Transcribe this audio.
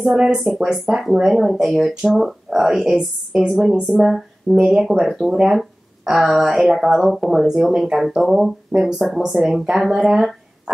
Dólares que cuesta, $9.98. Ay, es buenísima, media cobertura. El acabado, como les digo, me encantó. Me gusta cómo se ve en cámara.